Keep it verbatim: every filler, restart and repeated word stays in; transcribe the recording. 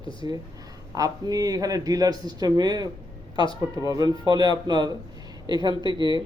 করতেছি। আপনি এখানে ডিলার সিস্টেমে কাজ করতে পারবেন, ফলে আপনার এখান থেকে।